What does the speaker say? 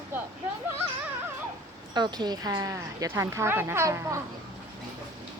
โอเคค่ะ เดี๋ยวทานข้าวก่อนนะคะ